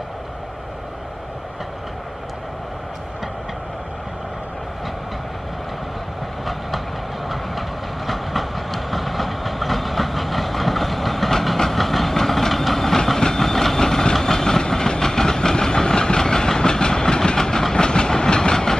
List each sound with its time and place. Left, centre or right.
8.1 s train: centre; by 18.8 s left